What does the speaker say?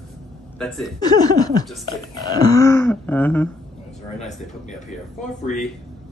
That's it. Just kidding. It was very nice they put me up here for free.